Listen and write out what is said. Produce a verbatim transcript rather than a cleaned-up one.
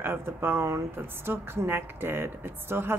Of the bone that's still connected. It still has